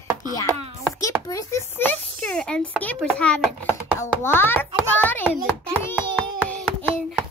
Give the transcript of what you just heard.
Yeah, Skipper's the sister, and Skipper's having a lot of fun in the dream. And